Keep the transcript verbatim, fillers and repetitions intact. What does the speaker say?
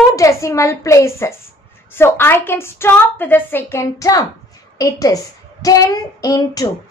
Decimal places. So I can stop with the second term. It is ten into